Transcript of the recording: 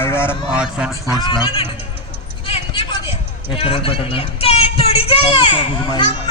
Arts and sports club എത്രയും പെട്ടെന്ന് committee ഓഫീസുമായി.